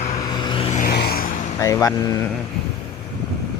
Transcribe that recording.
ในวัน